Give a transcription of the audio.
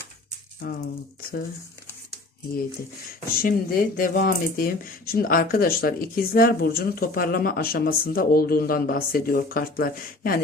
6, 7. Şimdi devam edeyim. Şimdi arkadaşlar, İkizler Burcu'nun toparlama aşamasında olduğundan bahsediyor kartlar. Yani